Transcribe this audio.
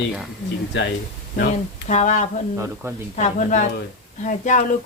จริงใจเนาะ แม่นถ้าว่าเพิ่น เราทุกคนจริงใจ ถ้าเพิ่นว่า โดย ให้เจ้าหรือ